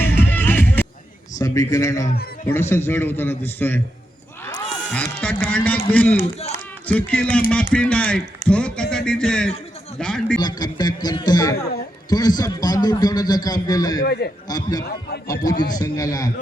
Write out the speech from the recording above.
समीकरण थोडस जड होताना दिसतोय. आता दांडा गोल, चुकीला माफी नाही. ठोक आता डीजे दांडीला कमबॅक करतोय. थोडस बांधून ठेवण्याचं काम केलंय आपल्या अपोजिट संघाला.